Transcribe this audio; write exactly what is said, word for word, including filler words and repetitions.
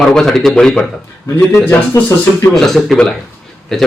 रोगासाठी ते बळी पडतात. म्हणजे ते जास्त ससेप्टेबल. ससेप्टेबल आहे. त्याच्या.